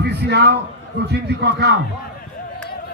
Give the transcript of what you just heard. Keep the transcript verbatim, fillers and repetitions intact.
Oficial do time de Cocal.